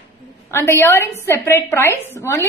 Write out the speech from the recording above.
And the earrings separate price only.